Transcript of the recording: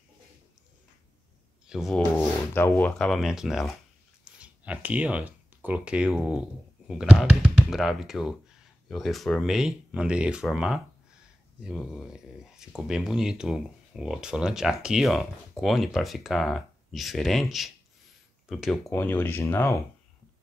Eu vou dar o acabamento nela. Aqui, ó, coloquei o grave que eu reformei, mandei reformar. Ficou bem bonito o alto-falante. Aqui, ó, o cone para ficar diferente, porque o cone original.